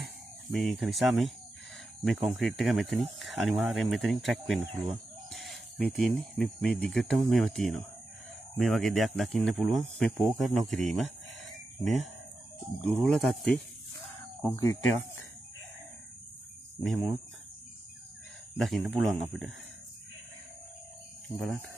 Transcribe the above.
මේක නිසා මේ කොන්ක්‍රීට් එක මෙතනින් අනිවාර්යෙන් මෙතනින් ක්‍රැක් වෙන්න පුළුවන්. මේ තියෙන්නේ මේ දිගටම මේවා තියෙනවා. මේ වගේ දෙයක් දකින්න පුළුවන්. මේ පෝකර් නොකිරීම මෙය දුර්වල තත්ත්වයේ කොන්ක්‍රීට් එකක් මෙහෙම වුණොත් දකින්න පුළුවන් අපිට. බලන්න.